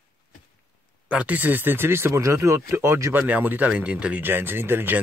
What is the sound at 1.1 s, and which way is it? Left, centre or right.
Speech, right.